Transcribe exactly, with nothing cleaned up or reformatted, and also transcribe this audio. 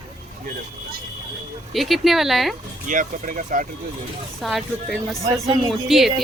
ये देखो. ये कितने वाला है? ये आपका पड़ेगा साठ रुपये जोड़ी. साठ रुपये. मस्त असं मोती आहे.